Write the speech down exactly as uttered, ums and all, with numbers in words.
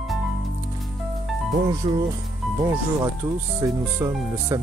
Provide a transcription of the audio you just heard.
Bonjour, bonjour à tous, et nous sommes le samedi.